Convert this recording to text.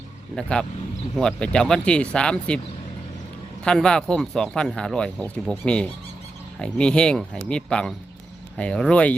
นะครับ งวดประจำวันที่ 30 ธันวาคม 2566 นี้ ให้มีเฮง ให้มีปัง ให้รวย